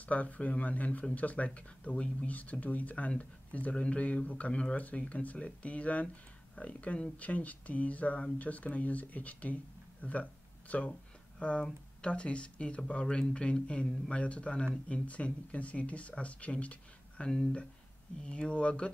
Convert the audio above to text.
Start frame and end frame, just like the way we used to do it. And this is the renderable camera, so you can select these and you can change these. I'm just gonna use HD that. So that is it about rendering in Maya 2018. You can see this has changed, and you are good.